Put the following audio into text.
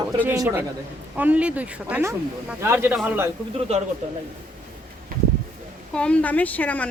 মাত্র 200 টাকা দেখেন। অনলি 200, তাই না? যার যেটা ভালো লাগে খুব দ্রুত অর্ডার করতে হবে। কম দামে সেরা।